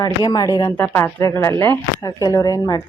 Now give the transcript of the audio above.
ಅಡುಗೆ ಮಾಡಿರೋಂಥ ಪಾತ್ರೆಗಳಲ್ಲೇ ಕೆಲವ್ರು ಏನು ಮಾಡ್ತಾರೆ.